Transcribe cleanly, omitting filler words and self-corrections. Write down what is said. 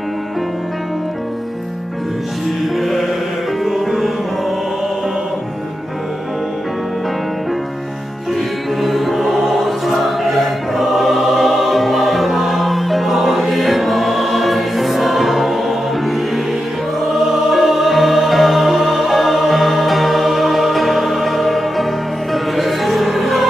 근심의 구름 없는 곳, 기쁘고 참된 평화가 거기만 있사옵니다.